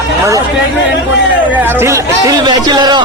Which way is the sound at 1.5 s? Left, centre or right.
Centre.